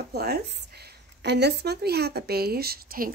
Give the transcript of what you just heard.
Plus. And this month we have a beige tank